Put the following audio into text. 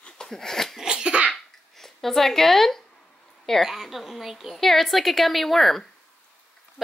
Is that good? Here. I don't like it. Here, it's like a gummy worm.